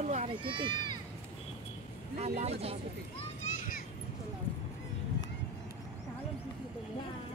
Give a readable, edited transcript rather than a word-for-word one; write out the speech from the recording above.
આવે કીધી. આ લાલ.